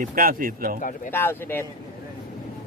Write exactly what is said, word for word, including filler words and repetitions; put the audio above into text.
สิบเก้าสิบสอง เก้าสิบเอ็ด